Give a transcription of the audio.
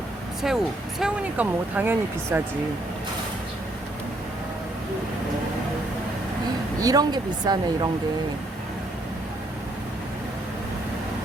새우. 새우니까 뭐 당연히 비싸지. 이런 게 비싸네, 이런 게.